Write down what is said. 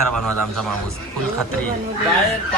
बनवायचा आमचा माणूस फुल खात्री.